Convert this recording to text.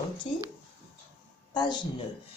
Page 9.